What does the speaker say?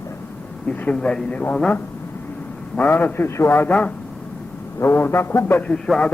İsim verilir ona. Mağarası Suada ve orada Kubbetü Suada.